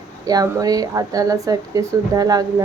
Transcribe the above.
यामुळे हाताला चटकेसुद्धा लागणार.